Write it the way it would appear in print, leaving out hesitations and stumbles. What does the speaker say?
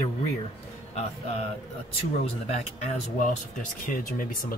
The rear, two rows in the back as well, so if there's kids or maybe some